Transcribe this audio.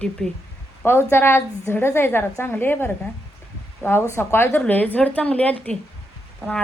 टिपी. पाऊस जरा आज झडच आहे, जरा चांगली आहे बरं का. अहो, सकाळी तर लय झड चांगली आली ती पण.